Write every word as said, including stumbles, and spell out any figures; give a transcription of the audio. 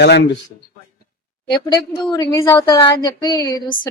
ఎలా అనిపిస్తుంది? ఎప్పుడెప్పుడు రిలీజ్ అవుతుందా అని చెప్పి చూస్తున్నా.